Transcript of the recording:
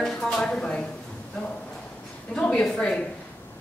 Call everybody. And don't be afraid.